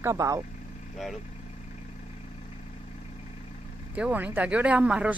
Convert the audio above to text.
Escapado. Claro. Qué bonita, qué orejas más rosas.